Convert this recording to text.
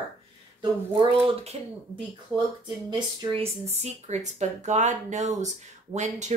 The world can be cloaked in mysteries and secrets, but God knows when to